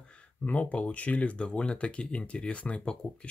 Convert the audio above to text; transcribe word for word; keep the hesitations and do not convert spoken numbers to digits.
Но получились довольно-таки интересные покупки.